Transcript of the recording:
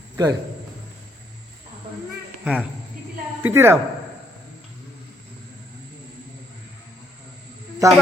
कर. हां, किती राव?